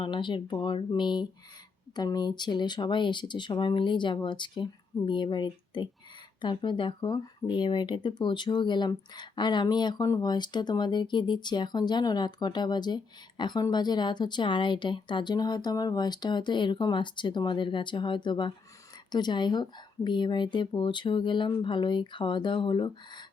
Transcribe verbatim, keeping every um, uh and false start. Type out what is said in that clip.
ননাসের বর, মেয়ে, তার মেয়ে, ছেলে সবাই এসেছে, সবাই মিলেই যাব আজকে বিয়ে বাড়িতে। তারপর দেখো বিয়ে বাড়িটাতে পৌঁছেও গেলাম। আর আমি এখন ভয়েসটা তোমাদেরকে দিচ্ছি, এখন জানো রাত কটা বাজে? এখন বাজে রাত হচ্ছে আড়াইটায়। তার জন্য হয়তো আমার ভয়েসটা হয়তো এরকম আসছে তোমাদের কাছে হয়তো বা। তো যাই হোক, বিয়ে বাড়িতে পৌঁছেও গেলাম, ভালোই খাওয়া দাওয়া হলো।